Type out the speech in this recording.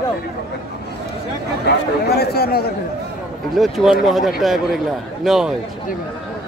এগুলো 54,000 টাকা করে এগুলা নেওয়া হয়েছে।